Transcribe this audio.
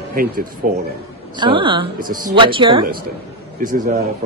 Painted for them. So it's a What year? From the estate. This is from